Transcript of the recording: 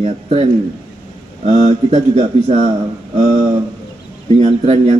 Ya, tren kita juga bisa dengan tren yang